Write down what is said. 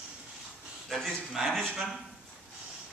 That is management.